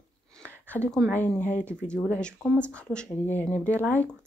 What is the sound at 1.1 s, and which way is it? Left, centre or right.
Speech, left.